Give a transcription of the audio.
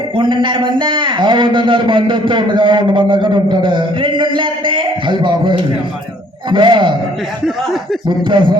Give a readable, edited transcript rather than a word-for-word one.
ఉండన్నారు మందా? ఆ ఉండన్నారు మంది వస్తే ఉండగా ఉండమన్నా కూడా ఉంటాడే. రెండు ఉండలేస్తే. అయ్యి బాబాయ్, ముత్యాస.